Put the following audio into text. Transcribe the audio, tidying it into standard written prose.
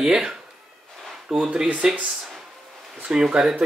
ये 2 3 6, इसको यूँ करें तो।